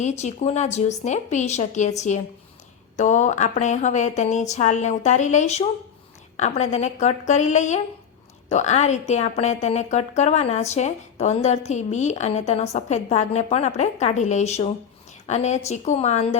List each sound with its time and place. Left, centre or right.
0.0 s a woman's voice: left